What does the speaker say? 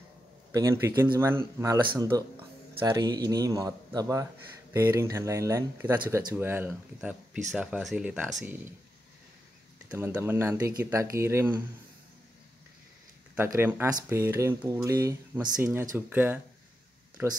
Pengen bikin cuman males untuk cari ini mod apa bearing dan lain-lain, kita juga jual, kita bisa fasilitasi di teman-teman. Nanti kita kirim as, bearing, puli, mesinnya juga, terus.